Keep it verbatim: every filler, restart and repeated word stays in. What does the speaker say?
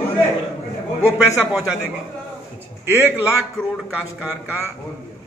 वो पैसा पहुंचा देंगे। एक लाख करोड़ काश्तकार का।